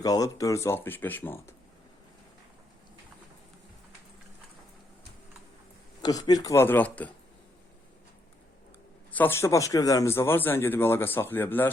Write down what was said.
Qalıb 465 manat. 41 kvadratdır. Satışda başqa evlərimiz də var. Zəng edib əlaqə saxlaya bilərsiniz.